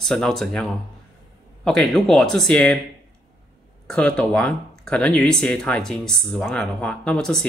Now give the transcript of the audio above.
生到怎样哦。OK，如果这些蝌蚪啊，可能有一些它已经死亡了的话，那么这些。